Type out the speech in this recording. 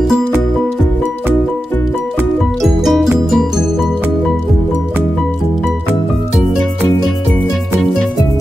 (no speech)